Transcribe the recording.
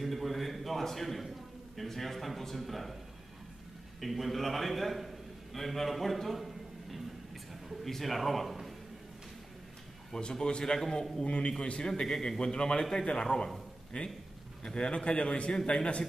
Puede tener dos acciones, que en ese caso están concentradas. Encuentra la maleta, ¿no?, en un aeropuerto y se la roban. Pues eso puede considerar como un único incidente, que encuentra una maleta y te la roban, ¿eh? En realidad no es que haya dos incidentes, hay una situación.